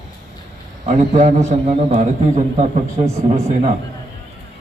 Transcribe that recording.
आणि त्या अनुषंगानं भारतीय जनता पक्ष, शिवसेना.